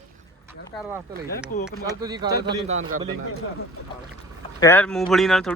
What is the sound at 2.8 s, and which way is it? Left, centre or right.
Speech, right.